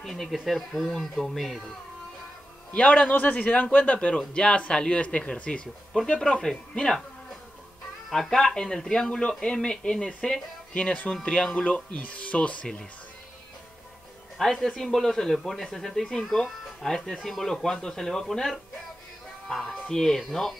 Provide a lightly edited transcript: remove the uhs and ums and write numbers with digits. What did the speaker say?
Tiene que ser punto medio. Y ahora no sé si se dan cuenta, pero ya salió este ejercicio. ¿Por qué, profe? Mira, acá en el triángulo MNC tienes un triángulo isósceles. A este símbolo se le pone 65. A este símbolo, ¿cuánto se le va a poner? Así es, ¿no?